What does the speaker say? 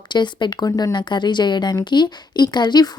చేసి పెట్టుకుంటున్న కర్రీ చేయడానికి. ఈ కర్రీ.